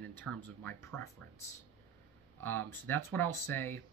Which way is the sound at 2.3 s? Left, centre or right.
Centre.